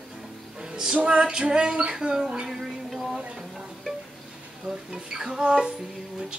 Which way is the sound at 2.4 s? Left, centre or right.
Centre.